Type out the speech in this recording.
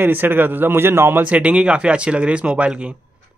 Reset कर देता हूँ। मुझे नॉर्मल सेटिंग ही काफ़ी अच्छी लग रही है इस मोबाइल की।